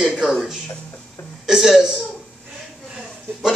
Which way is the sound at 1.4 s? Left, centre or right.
Centre.